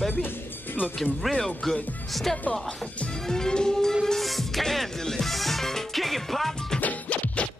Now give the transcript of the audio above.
Baby, you looking real good. Step off. Ooh, scandalous. Kick it, Pops.